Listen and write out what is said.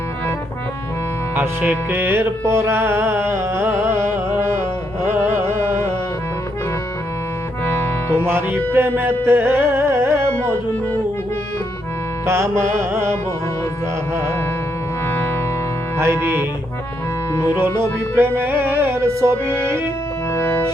আশেকের পরা তোমারই প্রেমেতে মজনু তামাম জাহান। হাইরে নূর নবী প্রেমের ছবি।